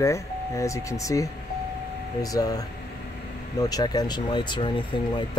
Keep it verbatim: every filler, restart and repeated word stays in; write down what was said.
Today, as you can see, there's uh, no check engine lights or anything like